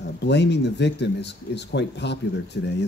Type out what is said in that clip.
Blaming the victim is quite popular today.